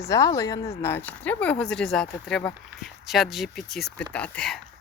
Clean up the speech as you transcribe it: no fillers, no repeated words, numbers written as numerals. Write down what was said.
Зрізала, я не знаю, чи треба його зрізати, треба чат GPT спитати.